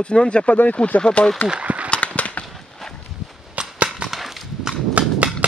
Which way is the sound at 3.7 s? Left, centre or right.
Right.